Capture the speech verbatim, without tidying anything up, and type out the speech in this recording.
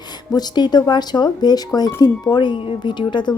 বুঝতেই তো পারছো, বেশ কয়েকদিন পর এই ভিডিওটা তো।